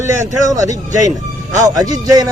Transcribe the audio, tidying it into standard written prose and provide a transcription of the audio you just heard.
ಅಂತ ಹೇಳಿ ಅವನು ಅಜಿತ್ ಜೈನ್. ಆ ಅಜಿತ್ ಜೈನ್.